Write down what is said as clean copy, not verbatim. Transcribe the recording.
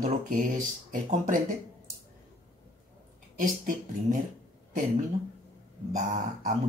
Lo que es el comprende, este primer término va a